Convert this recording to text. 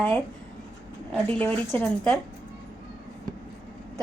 आहेत डिलेवरीच्या नंतर.